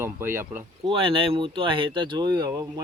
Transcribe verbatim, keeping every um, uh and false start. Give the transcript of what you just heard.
ભાઈ આપણે? કોઈ નહીં, હું તો આ હેતર જોયું હવે.